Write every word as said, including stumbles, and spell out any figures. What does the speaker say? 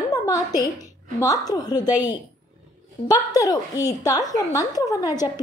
ಮಾತೆ ಮಾತೃ ಹೃದಯಿ. ಭಕ್ತರು ಈ ತಾಯಿಯ ಮಂತ್ರವನ್ನು ಜಪಿಸಿ.